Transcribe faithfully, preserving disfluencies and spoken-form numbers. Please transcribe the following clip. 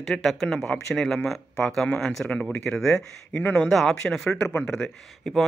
டக்குன்னு நம்ம ஆப்ஷனே இல்லாமல் பார்க்காம ஆன்சர் கண்டுபிடிக்கிறது. இன்னொன்று வந்து ஆப்ஷனை ஃபில்டர் பண்ணுறது. இப்போ.